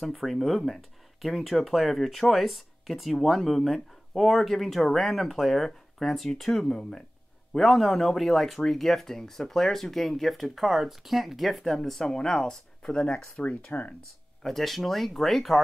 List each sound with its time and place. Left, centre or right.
0.0 s speech: centre
7.5 s speech: centre
13.4 s speech: left
14.4 s speech: centre